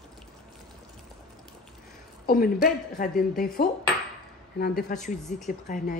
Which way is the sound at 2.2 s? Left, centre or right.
Left.